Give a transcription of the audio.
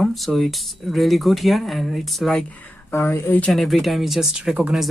So it's really good here, and it's like each and every time you just recognize.